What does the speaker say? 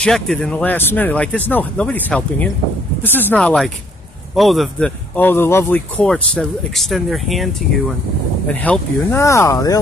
Ejected in the last minute. Like, there's nobody's helping you. This is not like, oh, the lovely courts that extend their hand to you and help you. No, they're